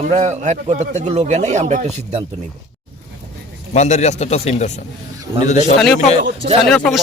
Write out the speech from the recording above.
আমরা হেডকোয়ার্টার থেকে লোক এনেই আমরা একটা সিদ্ধান্ত নিব। মান্দারি রাস্তাটা সেম দশা। উনি যদি স্থানীয়।